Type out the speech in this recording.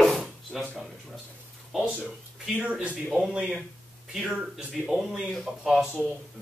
So that's kind of interesting. Also, Peter is the only apostle.